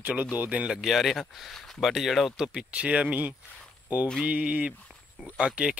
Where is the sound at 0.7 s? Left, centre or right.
Centre.